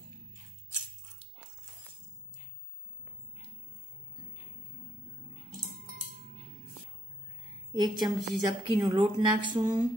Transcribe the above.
એક ચમચી ચપકીનો લોટ નાખશું.